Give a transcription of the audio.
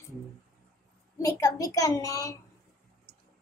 Makeup भी करना है।